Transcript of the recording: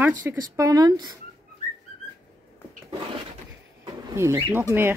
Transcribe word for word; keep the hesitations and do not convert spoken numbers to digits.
Hartstikke spannend. Hier ligt nog meer.